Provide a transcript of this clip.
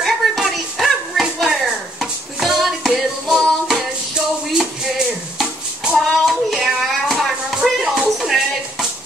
Everybody everywhere. We gotta get along and show we care. Oh yeah, I'm a rattlesnake.